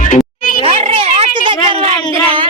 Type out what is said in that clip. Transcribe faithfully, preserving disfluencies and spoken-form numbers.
Array, అటు దగ్గర.